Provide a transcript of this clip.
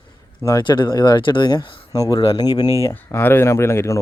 ഇത് അഴിച്ചെടുത്ത് കഴിഞ്ഞാൽ നമുക്ക് ഊരിടാം. അല്ലെങ്കിൽ പിന്നെ ഈ ആരോ ഇതിനാകുമ്പോഴെല്ലാം കയറ്റിക്കൊണ്ട്.